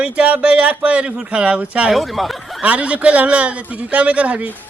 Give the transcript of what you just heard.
আমি চা ভাই এক পায়ের উপর খারাপ, বুঝছা? আর এই যে কইলাম না যে তুই কি কামে কর হাবি।